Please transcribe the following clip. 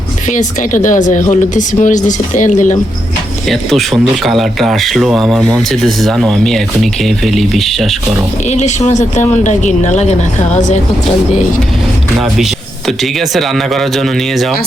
পেঁয়াজ কাইটে দেওয়া যায়, হলুদ দিছি, মরিচ দিছি, তেল দিলাম। এত সুন্দর কালারটা আসলো, আমার মন চাইতেছে জানো আমি এখনই খেয়ে ফেলি, বিশ্বাস করো। ইলিশ মাছের তেমনটা ঘৃণা লাগে না, খাওয়া যায় একত্র দিয়েই। না তো ঠিক আছে, রান্না করার জন্য নিয়ে যাও।